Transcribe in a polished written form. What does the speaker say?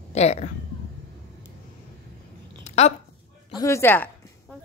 There. Up. Who's that?